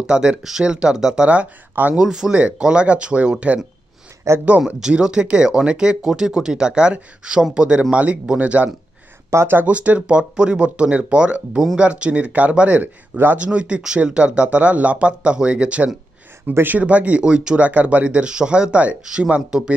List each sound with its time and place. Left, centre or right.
0.0 s speech: centre
1.2 s speech: right
2.0 s speech: centre
2.3 s speech: right
4.7 s speech: centre
9.3 s speech: right
9.7 s speech: right
16.5 s speech: right
16.8 s speech: right
17.6 s speech: right